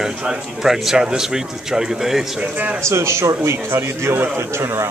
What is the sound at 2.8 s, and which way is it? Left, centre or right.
A man's voice, right.